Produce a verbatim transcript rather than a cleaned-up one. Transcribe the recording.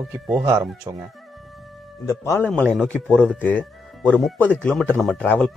நோக்கி போக ஆரம்பிச்சோங்க. இந்த பாலமலையை நோக்கி போகிறதுக்கு ஒரு முப்பது கிலோமீட்டர் நம்ம டிராவல்.